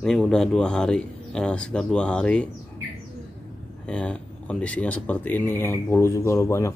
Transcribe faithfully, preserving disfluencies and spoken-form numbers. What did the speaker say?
Ini udah dua hari, eh, sekitar dua hari ya, kondisinya seperti ini ya. Bulu juga udah banyak.